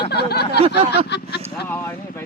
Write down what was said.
แล้วเอาไอ้นี่ไป